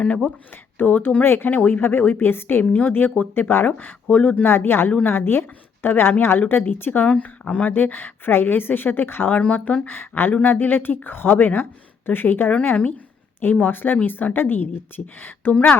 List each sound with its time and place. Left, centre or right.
0.8 s speech: left
1.2 s speech: left
1.5 s speech: left
7.2 s speech: left
9.3 s speech: left
9.8 s speech: left